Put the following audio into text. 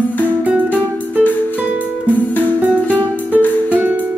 (no speech)